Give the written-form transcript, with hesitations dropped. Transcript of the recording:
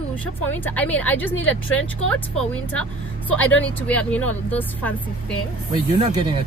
Shop for winter. I mean, I just need a trench coat for winter, so I don't need to wear, you know, those fancy things. Wait, you're not getting a